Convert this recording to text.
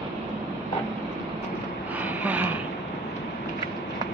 Wow.